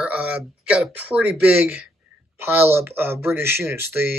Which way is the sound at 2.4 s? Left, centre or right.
Right.